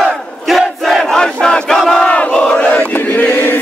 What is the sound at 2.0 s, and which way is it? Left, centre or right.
Battle cry, left.